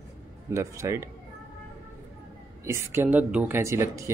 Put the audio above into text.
Left side. इसके अंदर दो कैंची लगती है।